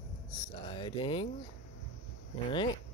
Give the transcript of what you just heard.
Siding. All right.